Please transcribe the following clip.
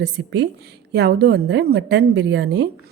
Recipe ಯಾವುದು ಅಂದರೆ mutton biryani.